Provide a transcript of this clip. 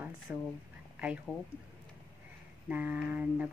So, I hope na.